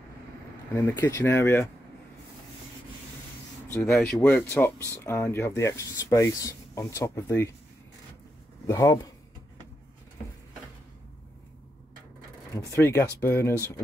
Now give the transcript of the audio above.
And in the kitchen area, so there's your worktops, and you have the extra space on top of the hob. And three gas burners.